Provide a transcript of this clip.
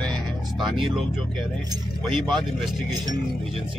रहे हैं, स्थानीय लोग जो कह रहे हैं, वही बात इन्वेस्टिगेशन एजेंसी।